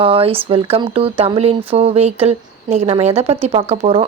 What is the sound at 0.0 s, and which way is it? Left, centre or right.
Speech, right.